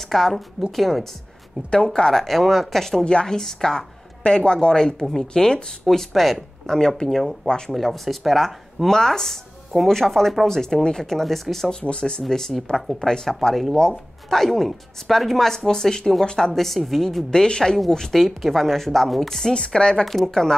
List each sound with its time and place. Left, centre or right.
0.0 s speech: centre
3.1 s speech: left
3.3 s speech: centre
5.9 s speech: centre
7.4 s speech: centre
7.7 s speech: centre
11.7 s speech: left
12.2 s speech: centre
16.5 s speech: centre
17.3 s speech: centre
19.5 s speech: left
20.1 s speech: centre